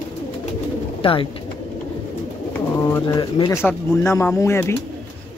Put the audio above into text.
Tight. और मेरे साथ मुन्ना मामू हैं अभी।